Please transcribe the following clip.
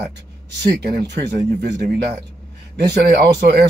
Sick and in prison, and you visited me not. Then shall they also answer.